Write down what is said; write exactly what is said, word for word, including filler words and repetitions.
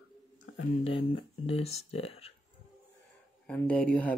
and then this there, and there you have.